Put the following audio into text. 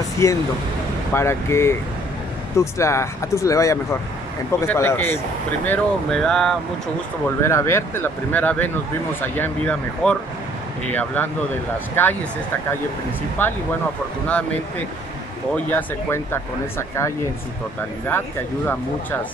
Haciendo para que a Tuxtla le vaya mejor? En pocas palabras. Que primero me da mucho gusto volver a verte. La primera vez nos vimos allá en Vida Mejor, hablando de las calles, esta calle principal, y bueno, afortunadamente hoy ya se cuenta con esa calle en su totalidad, que ayuda a muchas